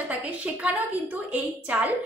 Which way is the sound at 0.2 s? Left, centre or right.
Right.